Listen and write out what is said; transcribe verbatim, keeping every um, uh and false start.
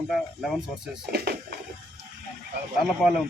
Elevens versus Tallapalem.